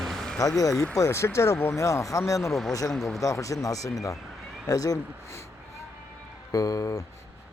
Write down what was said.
가게가 이뻐요. 실제로 보면 화면으로 보시는 것보다 훨씬 낫습니다. 예, 지금.